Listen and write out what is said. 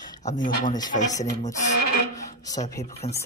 And the other one is facing inwards, so people can see.